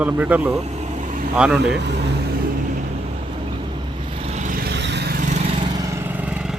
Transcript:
మీటర్లు ఆనుండి.